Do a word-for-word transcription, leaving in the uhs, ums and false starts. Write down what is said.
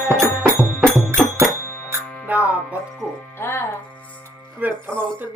నా బతుకు వ్యర్థమవుతుంది.